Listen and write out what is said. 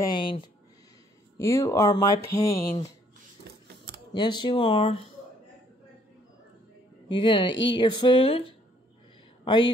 Pain. You are my pain. Yes, you are. You gonna eat your food? Are you?